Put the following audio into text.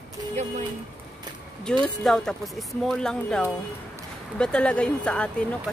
Gamay. Juice daw, tapos small lang daw. Iba talaga yung sa atin, no?